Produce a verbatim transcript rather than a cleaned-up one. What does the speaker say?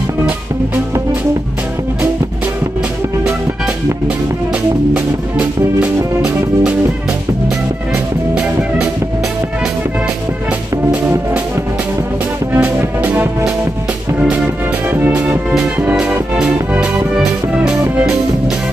(no speech)